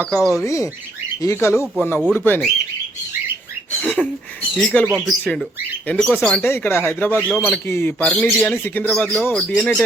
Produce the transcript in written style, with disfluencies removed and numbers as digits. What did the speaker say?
అవి ఈకలు మొన్న ఊడిపోయినాయి, ఈకలు పంపించిండు. ఎందుకోసం అంటే ఇక్కడ హైదరాబాద్లో మనకి పరిణిధి అని సికింద్రాబాద్లో DNA.